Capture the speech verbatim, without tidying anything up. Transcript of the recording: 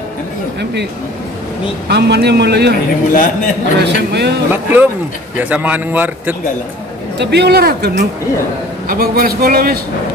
M I. Amannya malah ya. Ini mulane. Ada S M A ya. Maklum, biasa mangan warteg. Enggak lah. Tapi olahraga no. Iya. Apa kepala sekolah wis?